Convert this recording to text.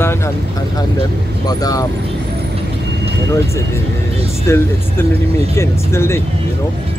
And them, but you know, it's still in the making. It's still there, you know.